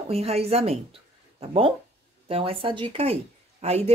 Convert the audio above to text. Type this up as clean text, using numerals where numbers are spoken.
O enraizamento, tá bom? Então, essa dica aí. Aí,